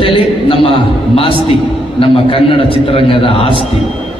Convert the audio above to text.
ನಮ್ಮ ಮಾಸ್ತಿ, ನಮ್ಮ ಕನ್ನಡ ಚಿತ್ರರಂಗದ ಆಸ್ತಿ.